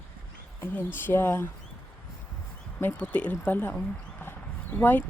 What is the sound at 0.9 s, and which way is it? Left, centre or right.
Speech, left.